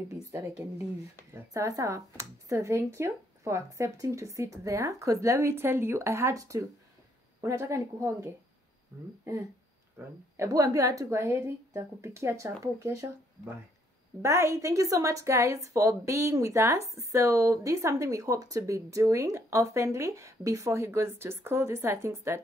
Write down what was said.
Babies that I can leave. Yeah. Sawa sawa. So thank you for accepting to sit there, because let me tell you, I had to. Unataka nikuhonge? Mm? Eh. Gani? Hebu ambia watu kwa heri, takupikia chapo kesho. Bye. Bye. Thank you so much, guys, for being with us. So this is something we hope to be doing oftenly before he goes to school. These are things that